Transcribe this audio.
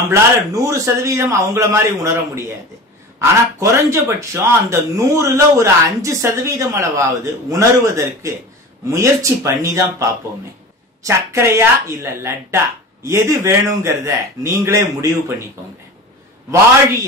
நம்மளால 100% அவங்கள மாதிரி உணர முடியாது. ஆனா குறைஞ்சபட்சம் அந்த 100ல ஒரு 5% அளவாவது உணர்வதற்கு முயற்சி பண்ணி தான் பார்ப்போமே. சர்க்கரையா இல்ல லட்டா எது வேணுங்கிறத நீங்களே முடிவு பண்ணிக்கோங்க. வாழி.